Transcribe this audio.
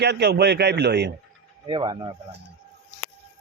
ક્યાં કે ભાઈ કાપી લો એમ. એવા ન હોય ભલા.